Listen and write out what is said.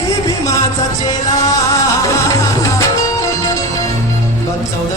भीमाचा चेला. 14.